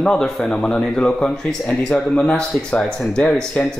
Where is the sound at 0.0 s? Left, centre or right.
Centre.